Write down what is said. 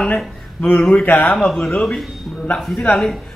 Đấy, vừa nuôi cá mà vừa đỡ bị lãng phí thức ăn ấy.